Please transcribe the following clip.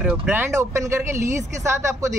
रहे हो, brand open करके लीज के साथ आपको दे।